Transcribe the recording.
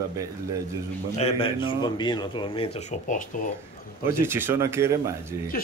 Vabbè, il Gesù Bambino. Beh, Gesù Bambino naturalmente al suo posto. Oggi ci sono anche i Re Magi. Ci